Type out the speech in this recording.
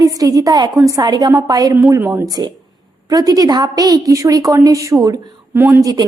সৃজিতা এখন সারেগামা পায়ের মূল মঞ্চে। প্রতিটি ধাপে এই কিশোরী কর্ণের সুর মন জিতে।